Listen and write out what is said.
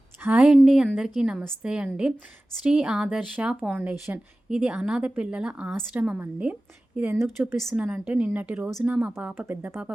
Hi అండి, అందరికీ నమస్తే అండి. శ్రీ ఆదర్శ ఫౌండేషన్, ఇది అనాథ పిల్లల ఆశ్రమం అండి. ఇది ఎందుకు చూపిస్తున్నానంటే నిన్నటి రోజున మా పాప, పెద్ద పాప.